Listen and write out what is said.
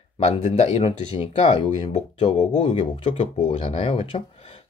만든다 이런 뜻이니까 여기 지금 목적어고 이게 목적격 보어잖아요. 그렇죠?